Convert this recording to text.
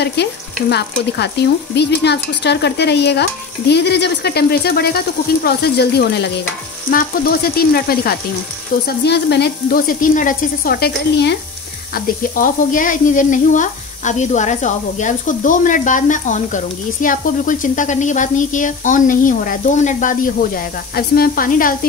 करके फिर मैं आपको दिखाती हूँ। बीच बीच में आप इसको स्टर करते रहिएगा। धीरे धीरे जब इसका टेम्परेचर बढ़ेगा तो कुकिंग प्रोसेस जल्दी होने लगेगा। मैं आपको 2 से 3 मिनट में दिखाती हूँ। तो सब्जियाँ मैंने 2 से 3 मिनट अच्छे से सौटे कर लिए हैं। अब देखिए ऑफ हो गया है, इतनी देर नहीं हुआ, अब ये दोबारा से ऑफ हो गया। अब इसको 2 मिनट बाद मैं ऑन करूंगी, इसलिए आपको बिल्कुल चिंता करने की बात नहीं कि ये ऑन नहीं हो रहा है, 2 मिनट बाद ये हो जाएगा। अब इसमें मैं पानी डालती